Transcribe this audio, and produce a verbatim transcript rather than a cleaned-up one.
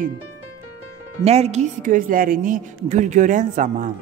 Nərgiz gözlərini gül görən zaman.